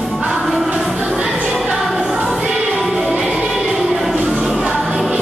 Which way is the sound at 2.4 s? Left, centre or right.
Right.